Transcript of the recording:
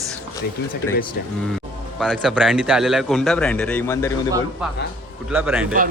ट्रेकिंगसाठी बेस्ट आहे. परागचा ब्रँड इथे आलेला आहे. कोणता ब्रँड आहे रे? इमानदारीमध्ये बोल, कुठला ब्रँड आहे?